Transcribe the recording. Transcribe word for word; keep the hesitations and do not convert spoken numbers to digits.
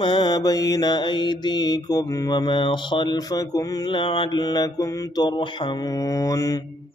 ما بين أيديكم وما خلفكم لعلكم ترحمون.